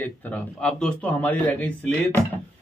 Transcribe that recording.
एक तरफ। अब दोस्तों हमारी रह गई स्लीव्स।